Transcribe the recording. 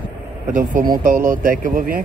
Quando eu for montar o Low-Tech, eu vou vir aqui.